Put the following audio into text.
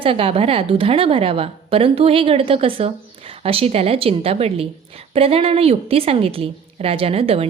गाभारा दुधानं भरावा, परंतु हे घडतं कसं अशी त्याला चिंता पडली. प्रधानानं युक्ती सांगितली. राजानं दवंडी.